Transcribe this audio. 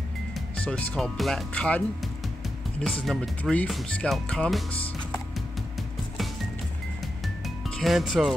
So it's called Black Cotton. And this is number 3 from Scout Comics. Canto.